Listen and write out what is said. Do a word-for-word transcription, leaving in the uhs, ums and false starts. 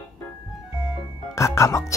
깎아먹자.